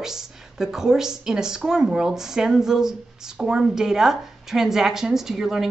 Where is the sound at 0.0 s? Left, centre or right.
Centre.